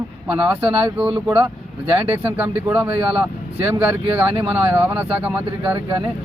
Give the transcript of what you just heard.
మన రాష్ట్ర నాయకులు కూడా joint action committee కూడా ఇవాళ సీఎం గారికి కానీ మన రవాణా శాఖ మంత్రి గారికి కానీ.